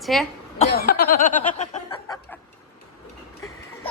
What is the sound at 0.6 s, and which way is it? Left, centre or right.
Snicker, left.